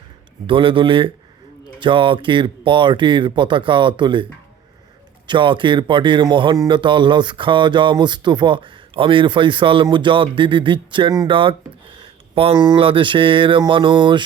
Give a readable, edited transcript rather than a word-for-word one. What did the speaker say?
দলে দলে জাকের পার্টির পতাকা তোলে। জাকের পার্টির মহান নেতা আলহাজ খাজা মুস্তফা আমির ফয়সাল মুজাদ্দিদি দিচ্ছেন ডাক, বাংলাদেশের মানুষ।